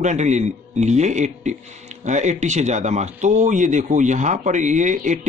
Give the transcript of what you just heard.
ने लिए 80 से ज़्यादा मार्क्स। तो ये देखो यहाँ पर ये 80।